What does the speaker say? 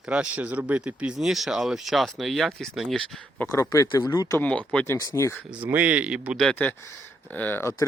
Краще зробити пізніше, але вчасно і якісно, ніж покропити в лютому, потім сніг змиє і будете отримувати.